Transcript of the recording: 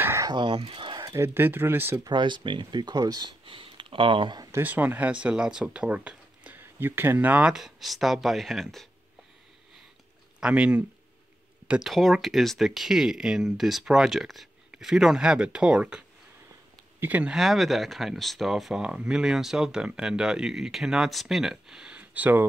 It did really surprise me because this one has a lots of torque. You cannot stop by hand. I mean, the torque is the key in this project. If you don't have a torque, you can have that kind of stuff, millions of them, and you cannot spin it. So.